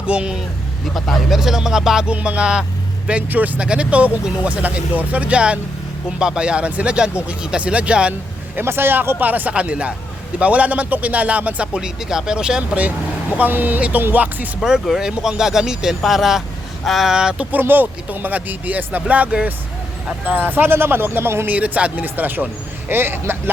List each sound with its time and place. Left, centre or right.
0.0 s speech: right
0.9 s speech: centre
2.0 s speech: right
3.2 s speech: right
3.6 s speech: right
8.5 s speech: right
9.6 s speech: right
13.3 s speech: right
14.8 s speech: centre
17.1 s speech: centre
17.5 s speech: right
21.4 s speech: right
22.0 s speech: right